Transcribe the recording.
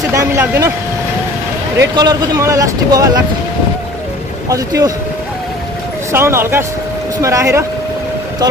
चाहिँ दामी लाग्दैन, रेड कलरको चाहिँ मलाई लास्टै बवाल लाग्छ। अझ त्यो साउन्ड हल्का उसमा राखेर।